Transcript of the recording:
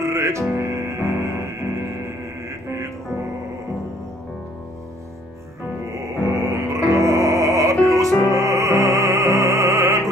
Regina. L'ombra più sempre.